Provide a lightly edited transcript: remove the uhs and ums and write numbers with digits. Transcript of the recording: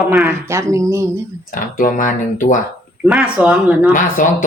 มา จับนิ่งๆ เด้อ สามตัวมาหนึ่งตัว มาสองแล้วเนาะ มาสอง